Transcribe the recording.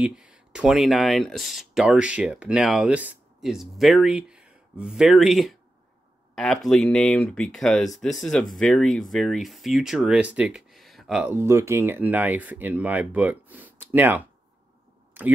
G29 Starship. Now, this is very, very aptly named because this is a very, very futuristic looking knife in my book. Now,